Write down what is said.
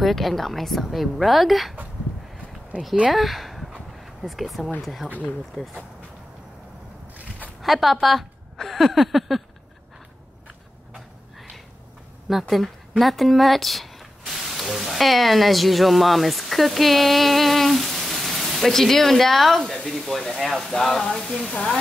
Quick and got myself a rug right here. Let's get someone to help me with this. Hi, Papa. Nothing much. And as usual, Mom is cooking. What you doing, dog? That bitty boy in the house, dog.